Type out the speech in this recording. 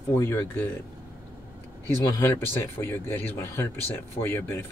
for your good. He's 100% for your good. He's 100% for your benefit.